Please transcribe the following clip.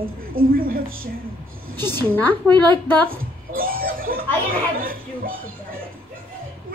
Oh, we don't have shadows. Chisina, why like that? I gonna have a soup.